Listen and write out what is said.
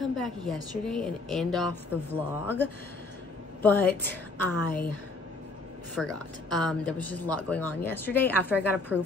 Come back yesterday and end off the vlog, but I forgot. There was just a lot going on yesterday. After I got approved